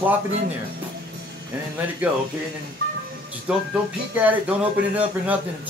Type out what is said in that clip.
Plop it in there and then let it go, okay? And then just don't peek at it, don't open it up or nothing.